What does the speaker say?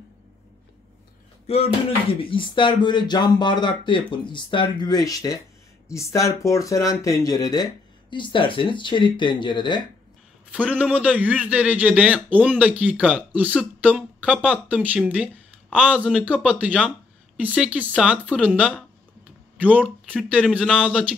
Gördüğünüz gibi ister böyle cam bardakta yapın, ister güveçte, ister porselen tencerede, isterseniz çelik tencerede. Fırınımı da 100 derecede 10 dakika ısıttım. Kapattım şimdi. Ağzını kapatacağım. Bir 8 saat fırında yoğurt sütlerimizin ağzı açık.